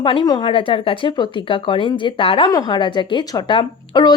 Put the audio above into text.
Company মহারাজার কাছে প্রতিজ্ঞা করেন যে তারা মহারাজাকে 6টা রোল।